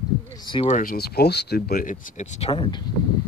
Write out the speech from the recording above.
See where it was posted, but it's turned.